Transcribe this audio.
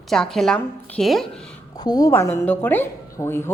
চা খেলাম, খেয়ে খুব আনন্দ করে হই।